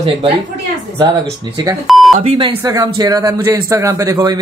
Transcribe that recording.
एक बारी, ज्यादा कुछ नहीं, ठीक है। अभी मैं इंस्टाग्राम छेड़ रहा था, मुझे इंस्टाग्राम पे देखो भाई।